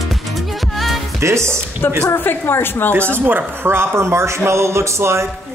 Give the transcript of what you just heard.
This the perfect marshmallow. This is what a proper marshmallow looks like.